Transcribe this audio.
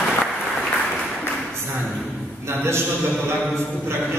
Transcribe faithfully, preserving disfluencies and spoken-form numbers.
Za nim nadeszła dla Polaków upragniona.